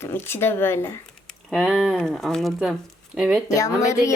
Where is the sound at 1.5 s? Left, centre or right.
Centre.